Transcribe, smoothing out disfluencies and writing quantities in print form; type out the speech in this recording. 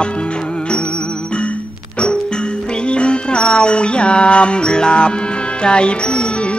บ พริมพราวยามหลับใจพี่